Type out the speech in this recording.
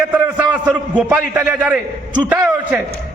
ચૈતર વસાવા સ્વરૂપ ગોપાલ ઇટાલિયા જ્યારે ચૂંટાયો છે.